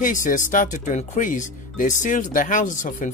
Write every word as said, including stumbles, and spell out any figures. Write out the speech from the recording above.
Cases started to increase, they sealed the houses of